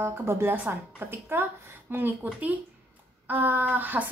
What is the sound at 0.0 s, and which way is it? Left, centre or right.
A woman's voice, right.